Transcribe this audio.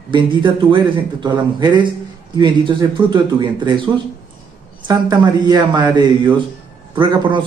Bendita tú eres entre todas las mujeres, y bendito es el fruto de tu vientre Jesús. Santa María, Madre de Dios, ruega por nosotros.